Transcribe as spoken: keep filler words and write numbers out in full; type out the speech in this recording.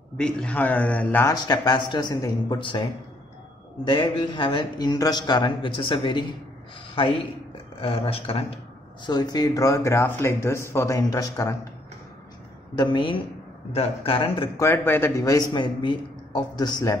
Be, uh, large capacitors in the input side, they will have an inrush current which is a very high uh, rush current. So if we draw a graph like this for the inrush current, the main the current required by the device might be of this level.